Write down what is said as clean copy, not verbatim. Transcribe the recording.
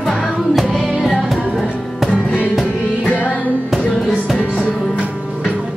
Bandera, que digan, yo no escucho.